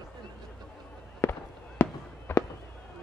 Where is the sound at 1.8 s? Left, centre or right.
Left.